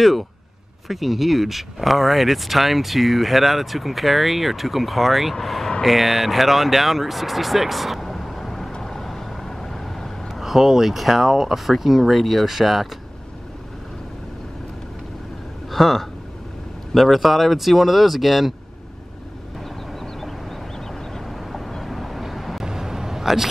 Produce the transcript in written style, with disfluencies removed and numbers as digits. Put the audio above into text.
Freaking huge. All right, it's time to head out of Tucumcari or Tucumcari and head on down Route 66. Holy cow, a freaking Radio Shack. Huh. Never thought I would see one of those again. I just